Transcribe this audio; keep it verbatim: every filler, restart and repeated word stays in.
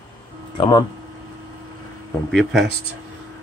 Come on. Don't be a pest.